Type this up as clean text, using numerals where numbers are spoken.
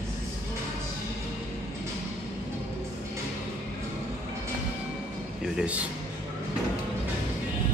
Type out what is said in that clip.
Here it is.